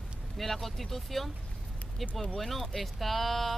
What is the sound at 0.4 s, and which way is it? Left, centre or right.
Speech, centre.